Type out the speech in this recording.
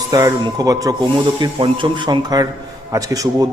সংস্থার মুখপত্র কৌমোদকীর পঞ্চম সংখ্যার আজকে শুভ।